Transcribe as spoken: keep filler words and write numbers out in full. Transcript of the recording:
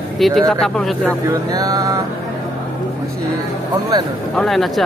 Di tingkat apa maksudnya? Regionnya masih online. Online aja.